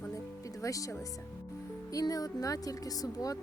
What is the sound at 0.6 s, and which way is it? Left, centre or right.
A woman's voice, left.